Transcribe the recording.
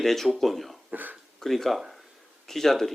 내 조건이요. 그러니까 기자들이.